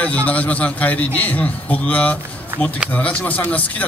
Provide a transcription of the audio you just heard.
あえず長嶋さん帰りに、僕が持ってきた長嶋さんが好きだ。